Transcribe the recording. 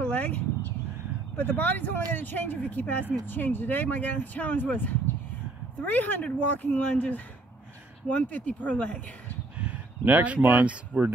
Leg. But the body's only going to change if you keep asking it to change. Today, my challenge was 300 walking lunges, 150 per leg. Next month, we're